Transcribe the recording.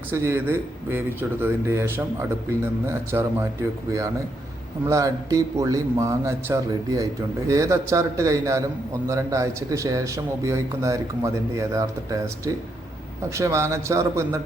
Mix ചെയ്ത് വേവിച്ചെടുത്തതിന് ശേഷം അടുപ്പിൽ നിന്ന് അച്ചാർ മാറ്റി വെക്കുകയാണ്. നമ്മൾ അടിപൊളി മാങ്ങ അച്ചാർ റെഡി ആയിട്ടുണ്ട്. ഏത് അച്ചാറിട്ട് കഴിഞ്ഞാലും 1-2 ആഴ്ചയ്ക്ക് ശേഷം ഉപയോഗിക്കുന്നതായിരിക്കും അതിന്റെ യഥാർത്ഥ ടേസ്റ്റ്. പക്ഷേ മാങ്ങച്ചാർ ഇപ്പോൾ ഇന്നിട്ട്.